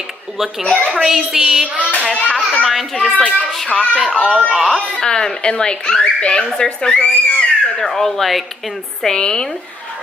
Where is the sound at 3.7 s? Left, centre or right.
Left.